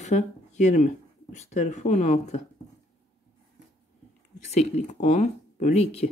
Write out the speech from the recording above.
20, üst tarafı 16. Yükseklik 10 bölü 2.